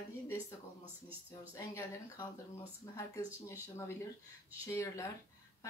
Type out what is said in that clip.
Destek olmasını istiyoruz. Engellerin kaldırılmasını, herkes için yaşanabilir şehirler,